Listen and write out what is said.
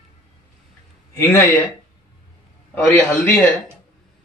हींग है ये, और ये हल्दी है।